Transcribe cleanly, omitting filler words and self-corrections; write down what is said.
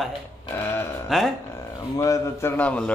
है? हैं? मैं तो चरणा में।